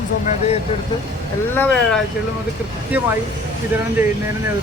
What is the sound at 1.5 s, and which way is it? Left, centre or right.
Speech, centre.